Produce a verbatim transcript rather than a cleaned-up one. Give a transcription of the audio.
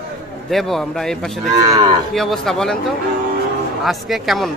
দেব। আমরা এই পাশে দেখছি, কি অবস্থা বলেন তো আজকে কেমন?